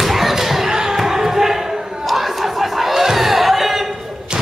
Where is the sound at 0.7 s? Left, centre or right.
Centre.